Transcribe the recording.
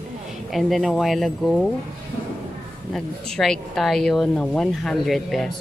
And then a while ago, nag-trike tayo ng 100 pesos.